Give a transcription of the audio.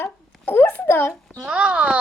Вкусно?